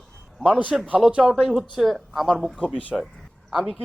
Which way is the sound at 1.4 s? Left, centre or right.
Centre.